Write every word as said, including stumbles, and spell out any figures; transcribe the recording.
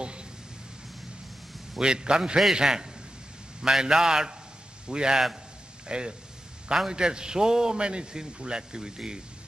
With confession, my Lord, we have uh, committed so many sinful activities.